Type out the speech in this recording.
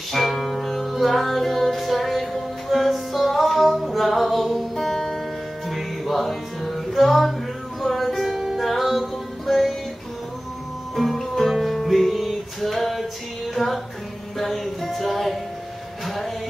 ฉันดูแลหัวใจของและสองเรา ไม่ว่าจะร้อนหรือว่าจะหนาวก็ไม่กลัว มีเธอที่รักข้างในใจ ให้